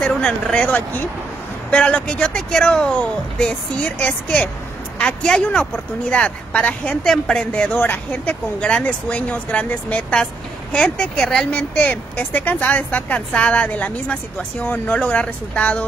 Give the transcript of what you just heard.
Un enredo aquí, pero lo que yo te quiero decir es que aquí hay una oportunidad para gente emprendedora, gente con grandes sueños, grandes metas, gente que realmente esté cansada de estar cansada de la misma situación, no lograr resultados.